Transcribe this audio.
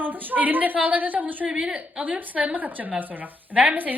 Şu anda. Elimde kaldı arkadaşlar. Bunu şöyle bir yere alıyorum. Slime'ıma katacağım daha sonra. Vermeseydin.